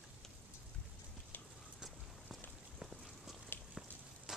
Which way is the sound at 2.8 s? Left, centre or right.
Centre.